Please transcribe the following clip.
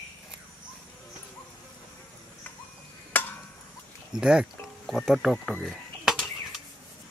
দেখ কত টকটকে।